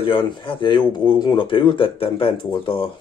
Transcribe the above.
Olyan, hát egy jó hónapja ültettem, bent volt a